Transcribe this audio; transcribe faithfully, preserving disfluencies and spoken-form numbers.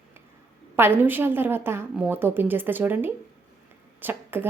పది నిమిషాల తర్వాత మూత ఓపెన్ చేస్తే చూడండి, చక్కగా.